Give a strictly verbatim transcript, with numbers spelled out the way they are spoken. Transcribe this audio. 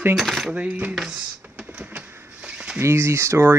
Think for these. Easy story.